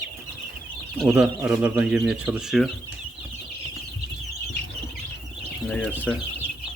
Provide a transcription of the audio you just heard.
O da aralardan yemeye çalışıyor. Ne yerse.